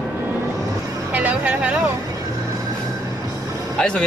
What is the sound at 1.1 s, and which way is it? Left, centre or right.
Speech, right.